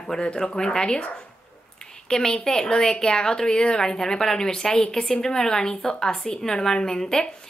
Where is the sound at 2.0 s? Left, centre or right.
Centre.